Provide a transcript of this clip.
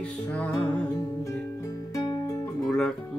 Isang bulaklak.